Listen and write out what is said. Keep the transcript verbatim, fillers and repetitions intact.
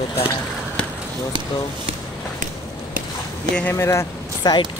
होता है। दोस्तों ये है मेरा साइड।